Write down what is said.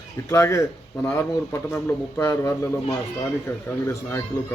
ఇట్లాగే మన ఆర్మూరు పట్టణంలో 36 వార్డులలో మా స్థానిక కాంగ్రెస్ నాయకులు,